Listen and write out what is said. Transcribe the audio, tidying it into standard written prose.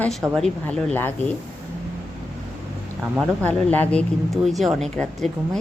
সবারই ভালো লাগে, আমারও ভালো লাগে, কিন্তু ওই যে অনেক রাত্রে ঘুমাই।